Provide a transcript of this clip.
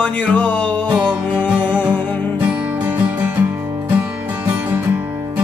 Όνειρό μου.